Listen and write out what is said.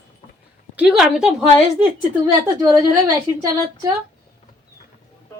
কি গো, আমি তো ভয়েস দিচ্ছি, তুমি এত জোরে জোরে মেশিন চালাচ্ছ।